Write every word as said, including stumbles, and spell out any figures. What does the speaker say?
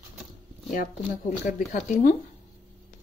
ये आपको मैं खोलकर दिखाती हूँ।